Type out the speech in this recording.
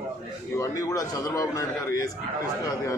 ఇవన్నీ కూడా చంద్రబాబు నాయుడు గారు ఏ స్క్రిప్ట్ ఇస్తే అది.